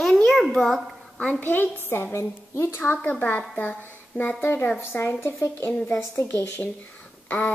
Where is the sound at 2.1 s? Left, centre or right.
Left.